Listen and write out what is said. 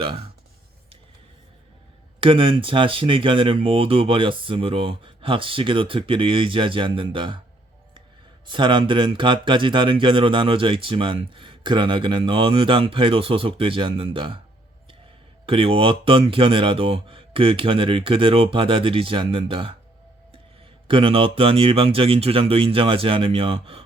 그는 자신의 견해를 모두 버렸으므로 학식에도 특별히 의지하지 않는다. 사람들은 갖가지 다른 견해로 나눠져 있지만 그러나 그는 어느 당파에도 소속되지 않는다. 그리고 어떤 견해라도 그 견해를 그대로 받아들이지 않는다. 그는 어떠한 일방적인 주장도 인정하지 않으며.